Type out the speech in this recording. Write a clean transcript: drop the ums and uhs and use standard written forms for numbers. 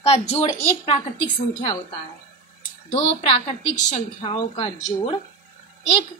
का जोड़ एक प्राकृतिक संख्या होता है। दो प्राकृतिक संख्याओं का जोड़ एक।